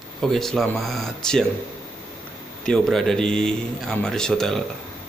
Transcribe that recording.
Oke, selamat siang. Tio berada di Amaris Hotel.